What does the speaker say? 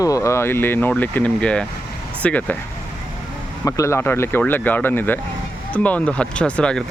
ಇಲ್ಲಿ ನೋಡಲಿಕ್ಕೆ ನಿಮಗೆ ಸಿಗತ್ತೆ. ಮಕ್ಕಳೆಲ್ಲ ಆಟ ಆಡಲಿಕ್ಕೆ ಒಳ್ಳೆ ಗಾರ್ಡನ್ ಇದೆ. ತುಂಬ ಒಂದು ಹಚ್ಚ ಹಸಿರಾಗಿರ್ತಕ್ಕಂಥ.